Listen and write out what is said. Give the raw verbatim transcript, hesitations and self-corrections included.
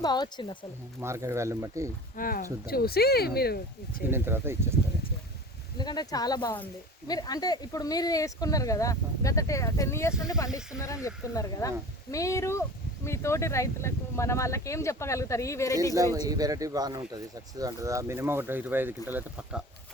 బాగా వచ్చింది అసలు. మార్కెట్ వాల్యూ బట్టి ఆ, చూద్దాం. చూసి మీరు ఇచ్చేయండి. తినిన తర్వాత ఇచ్చేస్తాను. ఎందుకంటే చాలా బాగుంది. మీరు అంటే ఇప్పుడు మీరు వేసుకున్నారు కదా, గత టెన్ ఇయర్స్ నుండి పండిస్తున్నారు అని చెప్తున్నారు కదా, మీరు మీ తోటి రైతులకు మన వాళ్ళకి ఏం చెప్పగలుగుతారు ఈ వెరైటీ? దీంట్లో ఈ వెరైటీ బాగానే ఉంటుంది, సక్సెస్ ఉంటుంది. మినిమం ఒక ఇరవై ఐదు క్వింటల్ అయితే పక్కా.